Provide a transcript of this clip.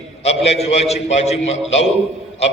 आपल्या जीवाची बाजी लावून.